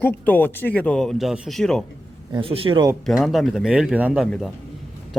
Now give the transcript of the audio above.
국도 찌개도 이제 수시로, 예, 수시로 변한답니다. 매일 변한답니다. 자,